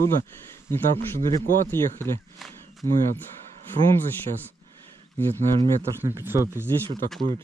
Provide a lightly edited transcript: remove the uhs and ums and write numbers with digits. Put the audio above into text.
Не так уж и далеко отъехали мы от Фрунзе сейчас. Где-то, наверное, метров на 500. И здесь вот такой вот.